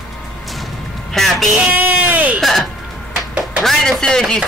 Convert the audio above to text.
Happy? Yay! Right as soon as you